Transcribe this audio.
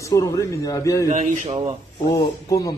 В скором времени объявит Да, иншаллах. О конном.